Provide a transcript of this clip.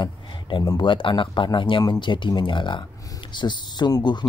dan membuat anak panahnya menjadi menyala. Sesungguhnya.